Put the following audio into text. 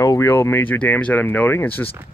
No real major damage that I'm noting. It's just